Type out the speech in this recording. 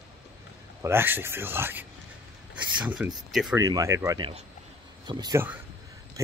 But I actually feel like something's different in my head right now. For myself.